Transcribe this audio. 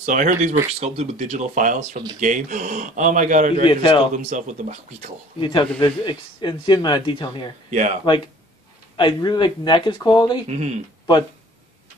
So I heard these were sculpted with digital files from the game. Oh my god, our director just killed himself with the Macuahuitl. You can tell because there's insane amount of detail in here. Yeah. Like, I really like NECA's quality, but